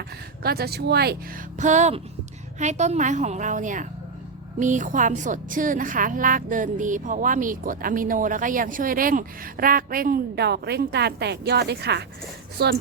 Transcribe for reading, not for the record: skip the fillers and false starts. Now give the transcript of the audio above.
ก็จะช่วยเพิ่ม ให้ต้นไม้ของเราเนี่ย มีความสดชื่นนะคะ รากเดินดี เพราะว่ามีกรดอะมิโนแล้วก็ยังช่วยเร่งรากเร่งดอกเร่งการแตกยอดด้วยค่ะ ส่วน